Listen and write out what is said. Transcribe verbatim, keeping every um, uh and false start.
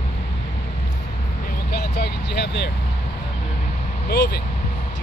Okay, what kind of target do you have there? Uh, moving. Moving.